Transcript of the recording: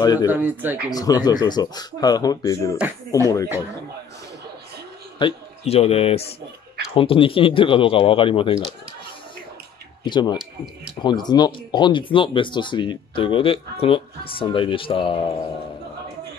出てる。そうそうそうそう。歯がほんって出てる。おもろい顔。はい、以上です。本当に気に入ってるかどうかはわかりませんが。一応まあ、本日のベスト3ということで、この3台でした。